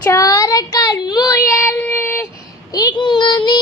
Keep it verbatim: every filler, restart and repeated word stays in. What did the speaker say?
ചോരക്കൺമുയൽ ഇങ്ങു.